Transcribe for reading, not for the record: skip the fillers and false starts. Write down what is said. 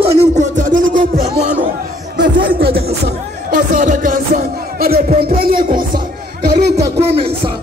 Anim kɔntade no kɔ pramo ano mɛfɔre kwagyansa ɔsa adakansa ɔde pɔmpɔ ne kɔsa karita kuro mmiɛnsa.